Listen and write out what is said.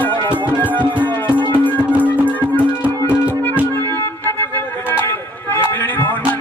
ये बिजली।